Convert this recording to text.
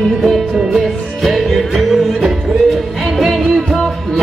The twist? Can you do the twist? And can you talk?